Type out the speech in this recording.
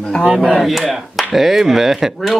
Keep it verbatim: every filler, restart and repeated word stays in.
Amen. Yeah. Amen. Real.